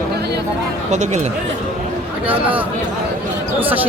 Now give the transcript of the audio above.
কত কিনলেন? এটা হলো 85।